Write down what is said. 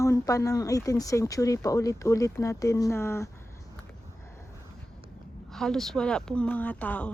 Pa ng 18th century, paulit-ulit natin na halos wala pong mga tao.